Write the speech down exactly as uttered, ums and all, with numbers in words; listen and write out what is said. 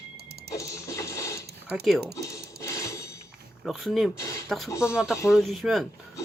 갈게요. 럭스님, 딱 속박만 딱 걸어주시면.